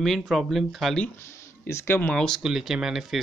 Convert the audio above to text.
Main problem खाली इसका mouse को लेके मैंने फेस।